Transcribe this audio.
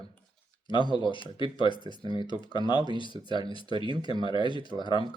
Наголошую, підписуйтесь на мій YouTube канал, інші соціальні сторінки, мережі, телеграм.